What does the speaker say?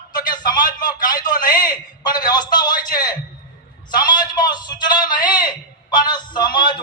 તો કે સમાજમાં કાયદો નહીં પણ વ્યવસ્થા હોય છે. સમાજમાં સૂચના નહીં પણ સમજ.